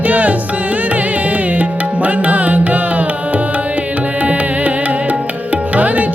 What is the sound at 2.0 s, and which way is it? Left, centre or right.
Music, right.